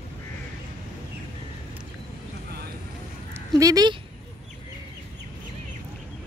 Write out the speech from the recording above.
दीदी।